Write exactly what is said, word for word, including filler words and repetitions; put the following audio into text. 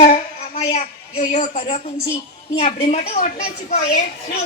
ஆமாயா. ஐயோ கருவா குஞ்சி, நீ அப்படி மட்டும் ஓட்டினா வச்சுக்கோ. ஏ நான்.